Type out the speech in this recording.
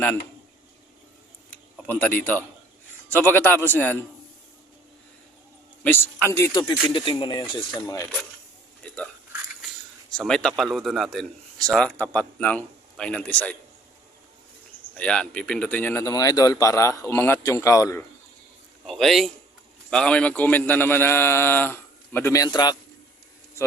Papunta dito. So pagkatapos niyan, may andito, pipindutin mo na yung switch niyan, mga idol. Ito. Sa may tapaludo natin, sa tapat ng pahinante side. Ayan, pipindutin nyo na ito, mga idol, para umangat yung cowl. Okay? Baka may mag-comment na naman na madumi ang truck. So